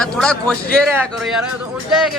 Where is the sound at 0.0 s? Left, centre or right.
Centre.